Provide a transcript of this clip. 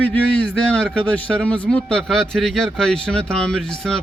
Videoyu izleyen arkadaşlarımız mutlaka triger kayışını tamircisine